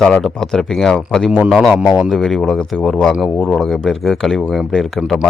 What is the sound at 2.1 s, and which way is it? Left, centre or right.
Speech, centre.